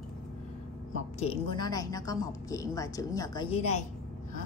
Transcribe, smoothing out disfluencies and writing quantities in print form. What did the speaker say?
Mộc chuyện của nó đây, nó có mộc chuyện và chữ nhật ở dưới đây. Đó.